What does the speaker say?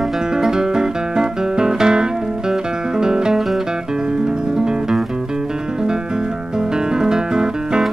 (no speech)